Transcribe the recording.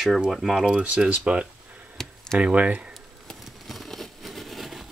Sure what model this is, but anyway.